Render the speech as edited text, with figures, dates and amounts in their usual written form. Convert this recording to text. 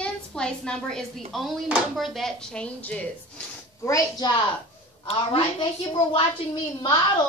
Tens place number is the only number that changes. Great job. All right, thank you for watching me model.